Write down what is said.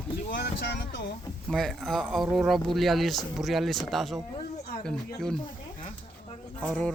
Liwanag sana to, oh. May aurora borealis sa taas oh. Yun, yun. Aurora.